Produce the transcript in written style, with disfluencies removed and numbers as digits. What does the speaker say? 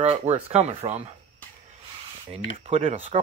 Out where it's coming from, and you've put in a